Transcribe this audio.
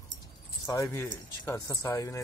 Sahibi çıkarsa sahibine.